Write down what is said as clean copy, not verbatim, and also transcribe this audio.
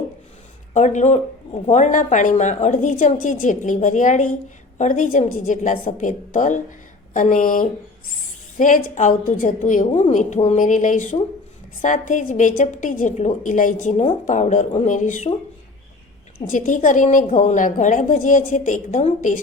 ગોળના પાણીમાં અડધી ચમચી જેટલી વરિયાળી, અડધી ચમચી જેટલા સફેદ તલ અને સહેજ આવતું જતું એવું મીઠું ઉમેરી લઈશું. સાથે જ 2 ચપટી જેટલો ઇલાયચીનો પાવડર ઉમેરીશું, જેથી કરીને ઘઉંના ગળ્યા ભજીયા છે તે એકદમ ટેસ્ટી.